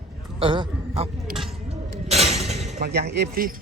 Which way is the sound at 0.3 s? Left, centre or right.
Centre.